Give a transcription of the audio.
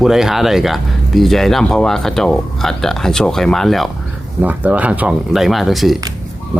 ผู้ใดหาได้ก็ดีใจนำ เพราะว่าเขาเจ้าอาจจะให้โชคให้หมานแล้วเนาะ แต่ว่าทางช่องได้มาจังซี่เน